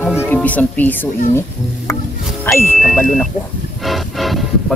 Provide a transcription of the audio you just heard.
Mo bisan piso ini. Ay, kabalo na ko.